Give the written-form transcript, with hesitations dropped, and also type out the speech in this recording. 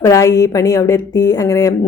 അപ്പോൾ ഈ പണി അവിടെ എത്തി. അങ്ങനെ.